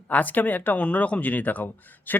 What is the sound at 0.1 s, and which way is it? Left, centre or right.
Speech, left.